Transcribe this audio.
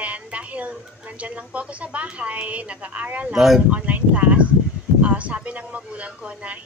Dahil nandyan lang po ako sa bahay, nag-aaral lang, online class, sabi ng magulang ko na